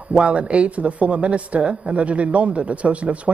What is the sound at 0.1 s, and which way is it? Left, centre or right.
Speech, right.